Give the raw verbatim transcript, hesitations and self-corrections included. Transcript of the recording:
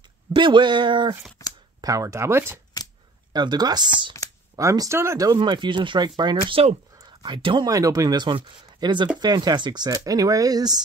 Beware! Power Tablet. Eldegoss. I'm still not done with my Fusion Strike binder, so I don't mind opening this one. It is a fantastic set. Anyways.